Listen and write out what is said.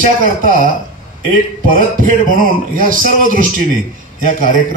करता एक परतफेड म्हणून ह्या सर्व दृष्टीने ह्या कार्यक्रम.